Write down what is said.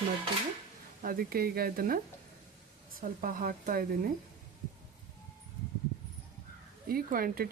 ಮಾಡ್ತೀನಿ. ಅದಕ್ಕೆ ಈಗ ಇದನ್ನು ಸ್ವಲ್ಪ ಹಾಕ್ತಾ ಇದ್ದೀನಿ. ಈ ಕ್ವಾಂಟಿಟಿ.